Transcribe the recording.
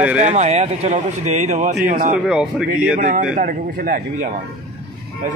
Time आए हैं तो चलो कुछ दे ही दो। 300 रुपये ऑफर की है, देखते हैं। ਤੁਹਾਡੇ ਕੋਲ ਕੁਝ ਲੈ ਕੇ ਵੀ ਜਾਵਾਂਗੇ।